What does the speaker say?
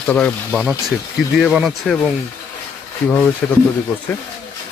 তারা বানাচ্ছে, কি দিয়ে বানাচ্ছে এবং কিভাবে সেটা তৈরি করছে।